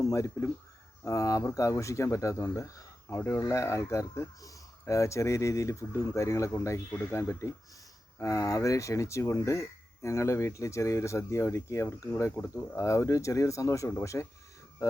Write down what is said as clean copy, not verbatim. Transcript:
മരിപ്പിലും അവർക്ക് ആഘോഷിക്കാൻ പറ്റാത്തതുകൊണ്ട് അവിടെയുള്ള ആൾക്കാർക്ക് ചെറിയ രീതിയിൽ ഫുഡും കാര്യങ്ങളൊക്കെ ഉണ്ടാക്കി കൊടുക്കാൻ പറ്റി. അവരെ ക്ഷണിച്ചു കൊണ്ട് ഞങ്ങൾ വീട്ടിൽ ചെറിയൊരു സദ്യ ഒരുക്കി അവർക്കും കൂടെ കൊടുത്തു. ആ ഒരു ചെറിയൊരു സന്തോഷമുണ്ട്. പക്ഷേ.